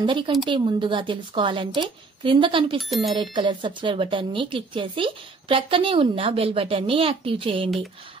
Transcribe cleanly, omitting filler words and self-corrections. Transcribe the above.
అందరికంటే ముందుగా తెలుసుకోవాలంటే క్రింద కనిపిస్తున్న red colour subscribe button ని క్లిక్ చేసి ప్రక్కనే ఉన్న బెల్ బటన్ ని యాక్టివ్ చేయండి.